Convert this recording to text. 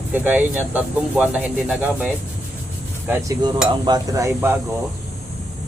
Kagaya niya, 3 buwan na hindi nagamit. Kahit siguro ang battery ay bago.